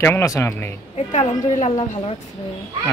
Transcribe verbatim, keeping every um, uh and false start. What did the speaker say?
কেমন আছেন আপনি? এই তো আলহামদুলিল্লাহ, আল্লাহ ভালো রাখছে ভাইয়া।